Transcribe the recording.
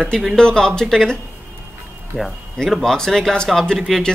ప్రతి విండో ఒక ఆబ్జెక్టే కదా. యా. ఎందుకంటే బాక్స్ అనే క్లాస్కి ఆబ్జెక్ట్ క్రియేట్.